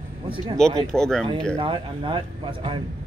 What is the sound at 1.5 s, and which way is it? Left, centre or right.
Speech, right.